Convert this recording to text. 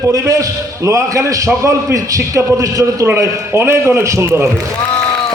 পরিবেশ নোয়াখালীর সকল শিক্ষা প্রতিষ্ঠানের তুলনায় অনেক অনেক সুন্দর হবে।